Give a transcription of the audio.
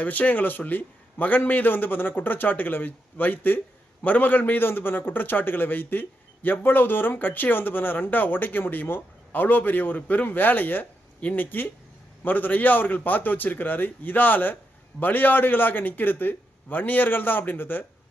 விஷயங்களை சொல்லி மகன் மீது வந்து பார்த்தீங்கன்னா குற்றச்சாட்டுகளை வைத்து, மருமகள் மீது வந்து பார்த்தீங்கன்னா குற்றச்சாட்டுகளை வைத்து எவ்வளவு தூரம் கட்சியை வந்து பார்த்தீங்கன்னா ரெண்டா உடைக்க முடியுமோ அவ்வளோ பெரிய ஒரு பெரும் வேலையை இன்னைக்கு மருத்துவர் ஐயா அவர்கள் பார்த்து வச்சிருக்கிறாரு. இதால பலியாடுகளாக நிற்கிறது வன்னியர்கள் தான் அப்படின்றத.